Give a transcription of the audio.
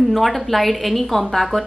Not applied any compact or